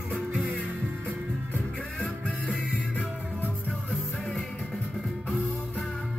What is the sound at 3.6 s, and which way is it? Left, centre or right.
Music, centre.